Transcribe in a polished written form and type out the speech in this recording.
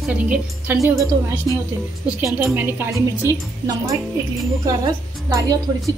करेंगे। ठंडे हो गए तो मैश नहीं होते। उसके अंदर मैंने काली मिर्ची, नमक, एक नींबू का रस डाली और थोड़ी सी।